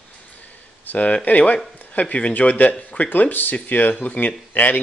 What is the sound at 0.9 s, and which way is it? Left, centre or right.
Speech, left.